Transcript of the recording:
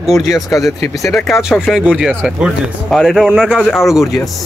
Gorgeous কাজের three piece, এটা কাজ সবসময় গর্জিয়াস হয়, গর্জিয়াস। আর এটা অন্য কাজ আরো গর্জিয়াস।